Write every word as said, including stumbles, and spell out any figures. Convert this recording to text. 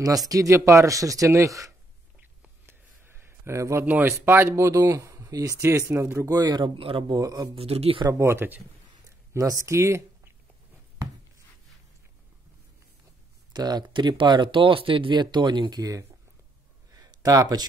Носки две пары шерстяных. В одной спать буду, естественно, в другой раб-, рабо-, в других работать. Носки. Так, три пары толстые, две тоненькие. Тапочки.